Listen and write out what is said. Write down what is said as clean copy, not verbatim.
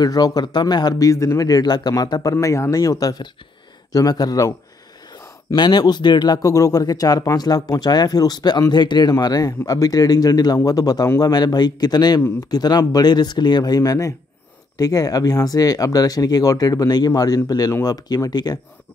Withdraw करता, मैं हर 20 दिन में 1.5 लाख कमाता, पर मैं यहाँ नहीं होता फिर जो मैं कर रहा हूँ। मैंने उस 1.5 लाख को ग्रो करके 4-5 लाख पहुँचाया, फिर उस पर अंधे ट्रेड मारे हैं। अभी ट्रेडिंग जर्नी लाऊंगा तो बताऊंगा मैंने भाई कितना बड़े रिस्क लिए भाई मैंने, ठीक है। अब यहाँ से अब डायरेक्शन की एक और ट्रेड बनेगी, मार्जिन पे ले लूँगा अब की मैं, ठीक है।